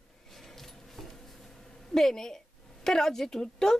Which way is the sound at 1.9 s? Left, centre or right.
Centre.